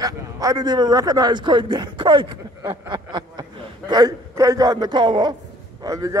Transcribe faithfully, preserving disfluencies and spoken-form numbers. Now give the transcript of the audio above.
I didn't even recognize Kirk there. Kirk. Kirk, Kirk got in the cover. And we got